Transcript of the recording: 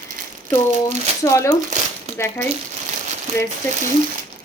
তো চলো দেখাই ড্রেসটা কি।